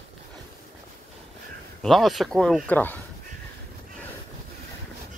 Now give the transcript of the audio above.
Zna se ko je ukrao.